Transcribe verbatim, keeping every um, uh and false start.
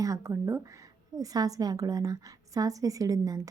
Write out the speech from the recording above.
ಹಾಕ್ಕೊಂಡು ಸಾಸಿವೆ ಹಾಕೊಳ್ಳೋಣ. ಸಾಸಿವೆ ಸಿಡಿದ ನಂತರ.